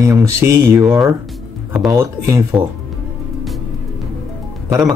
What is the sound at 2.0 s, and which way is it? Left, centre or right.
Speech, centre.